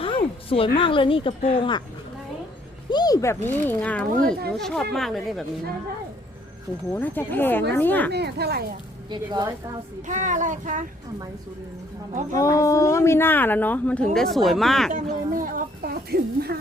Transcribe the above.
าวสวยมากเลยนี่กระโปรงอ่ะ นี่แบบนี้งามนี่หนูชอบมากเลยได้แบบนี้นะโอ้โหน่าจะแพงนะเนี่ย แม่เท่าไหร่อ่ะ 790 ผ้าอะไรคะ ผ้าไหมสุรินทร์ โอ้มีหน้าแล้วเนาะมันถึงได้สวยมาก จังเลยแม่ออฟตาถึงมาก